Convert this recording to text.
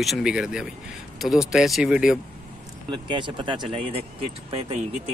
भी कर दिया भाई। तो दोस्तों ऐसी वीडियो कैसे पता चला, ये देख किट पे कहीं भी।